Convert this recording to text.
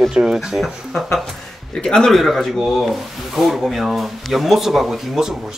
주지. 이렇게 안으로 열어가지고 이 거울을 보면 옆모습하고 뒷모습을 볼 수.